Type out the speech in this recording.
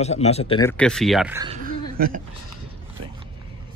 Me vas a tener que fiar. Sí.